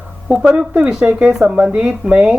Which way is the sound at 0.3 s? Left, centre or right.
Centre.